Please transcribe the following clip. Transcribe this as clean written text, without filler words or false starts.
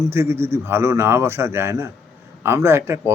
থেকে যদি ভালো না বাসা যায় না, আমরা একটা।